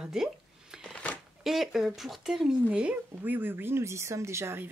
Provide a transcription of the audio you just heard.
Et pour terminer, oui, nous y sommes déjà arrivés.